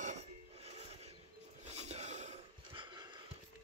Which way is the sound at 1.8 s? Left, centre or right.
Right.